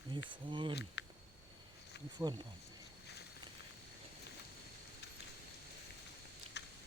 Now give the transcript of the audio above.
มีเฟิร์น มีเฟิร์นพร้อม